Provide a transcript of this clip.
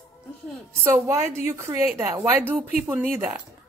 Mm-hmm. So why do you create that? Why do people need that?